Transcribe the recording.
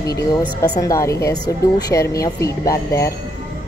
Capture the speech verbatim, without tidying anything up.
Videos पसंद आ रही है, so do share me a feedback there.